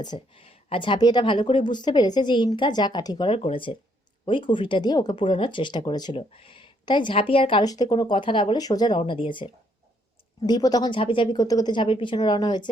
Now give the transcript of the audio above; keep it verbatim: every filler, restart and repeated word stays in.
আর ঝাঁপি এটা ভালো করে বুঝতে পেরেছে যে ইনকা যা কাঠি করার করেছে, ওই কুফিটা দিয়ে ওকে পুরানোর চেষ্টা করেছিল। তাই ঝাঁপি আর কারোর সাথে কোনো কথা না বলে সোজা রওনা দিয়েছে। দীপও তখন ঝাঁপি ঝাঁপি করতে করতে ঝাঁপির পিছনে রওনা হয়েছে।